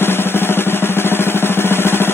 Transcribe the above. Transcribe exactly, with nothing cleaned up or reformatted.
(no speech)